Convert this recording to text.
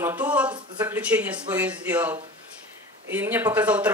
Травматолог заключение свое сделал. И мне показал.